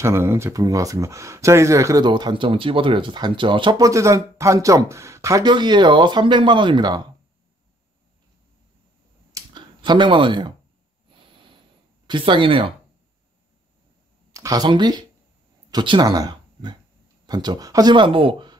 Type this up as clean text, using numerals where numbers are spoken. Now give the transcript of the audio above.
괜찮은 제품인 것 같습니다. 자, 이제 그래도 단점은 찝어드려야죠. 단점. 첫 번째 단점, 가격이에요. 300만 원입니다. 300만 원이에요. 비싸긴 해요. 가성비? 좋진 않아요. 네. 단점. 하지만 뭐